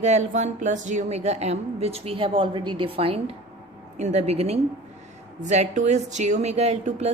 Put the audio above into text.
L1 plus j omega m, which we have already defined in the beginning. Z2 is j omega L2 plus